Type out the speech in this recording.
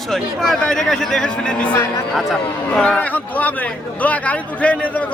Direct এসে দেখে শুনে নিছে। আচ্ছা। ওনারা এখন দোয়াবে, দোয়া গাড়ি উঠে নিয়ে যাবে।